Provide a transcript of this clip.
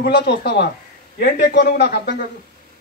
చూస్తావా? ఏంటి ఎక్కువ నువ్వు? నాకు అర్థం కాదు.